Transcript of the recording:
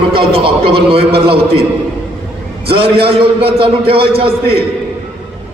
October नोव्हेंबरला होतील. जर या योजना चालू ठेवायच्या असतील.